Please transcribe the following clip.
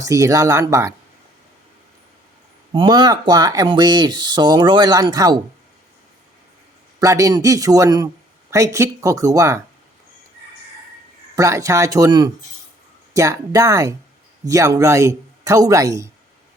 4 ล้านล้านบาท มากกว่าแอมเวย์200 ล้านเท่า ประเด็นที่ชวนให้คิดก็คือว่า ประชาชนจะได้อย่างไรเท่าไหร่